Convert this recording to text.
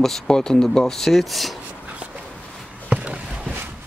Support on the both seats.